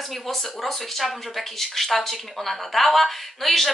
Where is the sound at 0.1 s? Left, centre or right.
Centre.